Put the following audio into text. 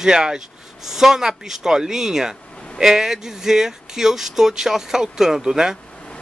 Reais só na pistolinha é dizer que eu estou te assaltando, né?